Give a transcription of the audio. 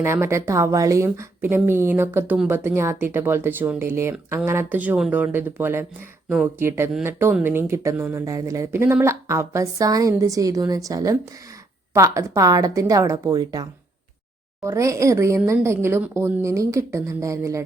മറ്റേ തവളയും പിന്നെ മീനൊക്കെ തുമ്പത്ത് ഞാത്തിയിട്ട പോലത്തെ ചൂണ്ടയില്ലേ, അങ്ങനത്തെ ചൂണ്ടുകൊണ്ട് ഇതുപോലെ നോക്കിയിട്ട് എന്നിട്ട് ഒന്നിനും കിട്ടുന്നൊന്നുണ്ടായിരുന്നില്ല. പിന്നെ നമ്മൾ അവസാനം എന്ത് ചെയ്തു എന്ന് വെച്ചാൽ പാടത്തിന്റെ അവിടെ പോയിട്ടാണ്. കുറേ എറിയുന്നുണ്ടെങ്കിലും ഒന്നിനും കിട്ടുന്നുണ്ടായിരുന്നില്ല.